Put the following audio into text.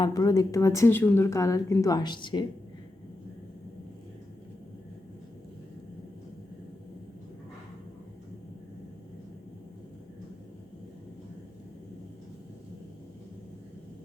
তারপরেও দেখতে পাচ্ছেন সুন্দর কালার কিন্তু আসছে।